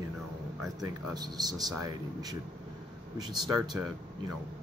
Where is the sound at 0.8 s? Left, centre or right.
Centre.